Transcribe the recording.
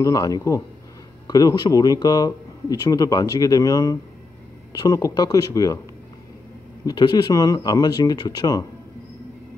정도는 아니고, 그래도 혹시 모르니까 이 친구들 만지게 되면 손을 꼭 닦으시고요. 근데 될 수 있으면 안 만지는 게 좋죠.